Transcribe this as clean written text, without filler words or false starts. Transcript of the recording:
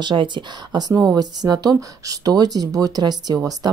Основывайтесь на том, что здесь будет расти у вас.